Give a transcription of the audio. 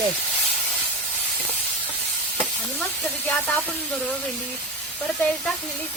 आणि मस्तपैकी आता आपण बरोबर भेंडी परतायला टाकलेली.